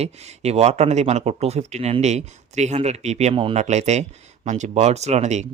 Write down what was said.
ఈ వాటర్ అనేది మనకు 250 నుండి 300 ppm ఉన్నట్లయితే మంచి బర్డ్స్లో అనేది.